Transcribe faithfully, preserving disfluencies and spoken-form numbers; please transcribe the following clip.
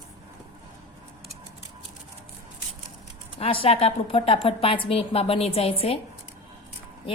આ શાક આપણું ફટાફટ પાંચ મિનિટમાં બની જાય છે.